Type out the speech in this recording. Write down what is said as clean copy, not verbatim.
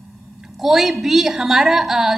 कोई भी हमारा।